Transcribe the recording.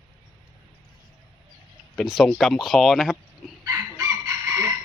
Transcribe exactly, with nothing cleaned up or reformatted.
เป็นทรงกำคอนะครับ